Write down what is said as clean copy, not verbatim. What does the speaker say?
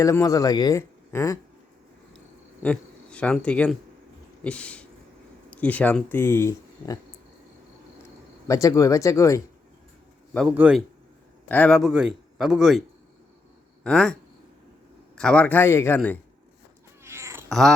মজা লাগে। হ্যাঁ, শান্তি কেন? ইস, কি শান্তি। বাচ্চা কই, বাচ্চা কই, বাবু কই? হ্যাঁ বাবু কই, বাবু কই? হ্যাঁ, খাবার খাই এখানে। হ্যাঁ।